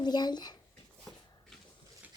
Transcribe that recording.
Geldi.